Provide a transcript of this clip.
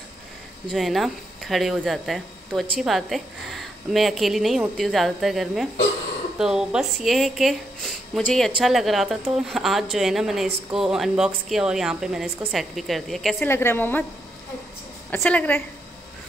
जो है ना खड़े हो जाता है। तो अच्छी बात है, मैं अकेली नहीं होती हूँ ज़्यादातर घर में। तो बस ये है कि मुझे ये अच्छा लग रहा था, तो आज जो है ना मैंने इसको अनबॉक्स किया और यहाँ पे मैंने इसको सेट भी कर दिया। कैसे लग रहा है मोहम्मद? अच्छा लग रहा है।